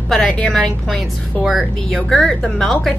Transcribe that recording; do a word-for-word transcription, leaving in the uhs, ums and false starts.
But I am adding points for the yogurt. The milk, I